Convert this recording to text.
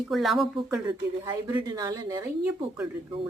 கொள்ளாம பூக்கள் இருக்கு. இது ஹைபிரிட்னால நிறைய பூக்கள் இருக்கு.